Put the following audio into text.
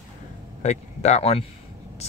Like that one.